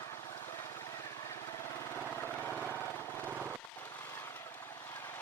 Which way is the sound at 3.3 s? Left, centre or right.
Right.